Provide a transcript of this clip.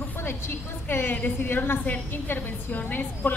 Grupo de chicos que decidieron hacer intervenciones por